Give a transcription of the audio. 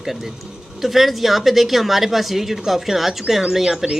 कर देते हैं। तो फ्रेंड्स यहाँ पे देखिए हमारे पास रीट्वीट का ऑप्शन आ चुका है, हमने यहाँ पे।